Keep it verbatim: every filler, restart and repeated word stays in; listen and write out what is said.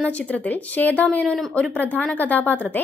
ചിത്രത്തിൽ ശ്വേതാ മേനോനും ഒരു പ്രധാന കഥാപാത്രത്തെ.